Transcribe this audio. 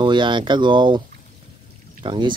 Nuôi cá rô. Còn dưới.